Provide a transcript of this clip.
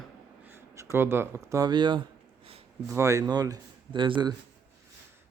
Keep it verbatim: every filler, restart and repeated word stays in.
Шкода Октавія два нуль дизель.